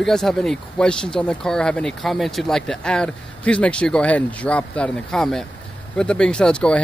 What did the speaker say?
You guys have any questions on the car, have any comments you'd like to add, please make sure you go ahead and drop that in the comment. With that being said, let's go ahead.